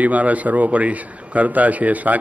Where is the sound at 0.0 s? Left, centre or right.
Right.